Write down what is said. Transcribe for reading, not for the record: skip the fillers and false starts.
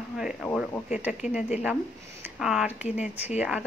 ওকে এটা কিনে দিলাম। আর কিনেছি।